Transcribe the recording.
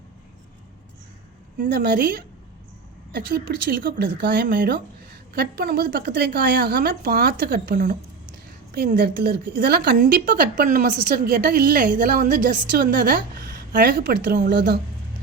இந்த மாதிரி ஆக்சுவலி பிடிச்சி இழுக்கக்கூடாது, காயமாயிடும். கட் பண்ணும்போது பக்கத்துலேயும் காயம் ஆகாமல் பார்த்து கட் பண்ணணும். இப்போ இந்த இடத்துல இருக்குது. இதெல்லாம் கண்டிப்பாக கட் பண்ணணுமா சிஸ்டர்னு கேட்டால் இல்லை, இதெல்லாம் வந்து ஜஸ்ட்டு வந்து அதை அழகுபடுத்துகிறோம், அவ்வளோதான்.